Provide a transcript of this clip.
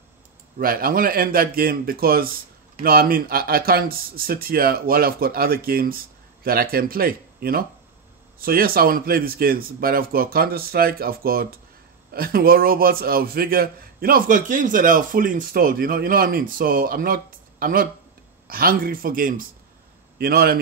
Right, I'm going to end that game because, no, I mean, I can't sit here while I've got other games that I can play, you know? So yes, I want to play these games, but I've got Counter-Strike, I've got War Robots, Vigor. You know, I've got games that are fully installed, you know what I mean? So I'm not hungry for games. You know what I mean?